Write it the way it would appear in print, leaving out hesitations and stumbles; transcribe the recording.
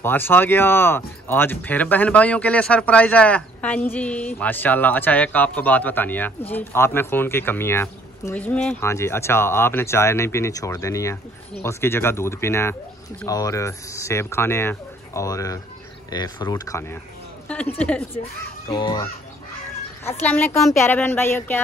पास आ गया। आज फिर बहन भाइयों के लिए सरप्राइज है। हाँ जी। माशाल्लाह। अच्छा, एक आपको बात बतानी है। जी। आप में खून की कमी है। मुझ में? हाँ जी। अच्छा, आपने चाय नहीं पीनी, छोड़ देनी है, उसकी जगह दूध पीना है और सेब खाने हैं और फ्रूट खाने हैं। अच्छा। तो अस्सलाम वालेकुम प्यारे बहन भाइयों, क्या।